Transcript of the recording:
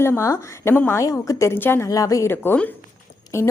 மூலமாக நம்ம மாயாவுக்கு தெரிஞ்சால் நல்லாவே இருக்கும்.